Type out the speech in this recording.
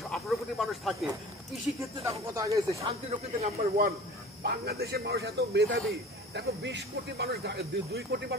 18 কোটি মানুষ থাকে। কৃষিক্ষেত্রে দেখো কত আগে গেছে, শান্তি রক্ষিতে নাম্বার 1। বাংলাদেশের মানুষ এত মেধাবী, দেখো 20 কোটি মানুষ, 2 কোটি মানুষ।